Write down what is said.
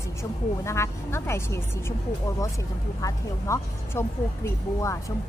สีชมพูนะคะ ตั้งแต่เฉดสีชมพูโอรสเฉดชมพูพาสเทลเนาะชมพูกลีบบัว ชม